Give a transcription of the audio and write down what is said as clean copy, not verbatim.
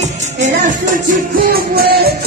Eras un chico bueno.